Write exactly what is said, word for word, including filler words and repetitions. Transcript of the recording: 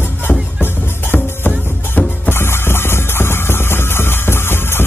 (no speech)